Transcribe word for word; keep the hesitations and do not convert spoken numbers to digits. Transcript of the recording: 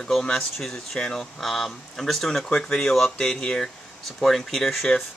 Go Massachusetts channel. Um, I'm just doing a quick video update here supporting Peter Schiff.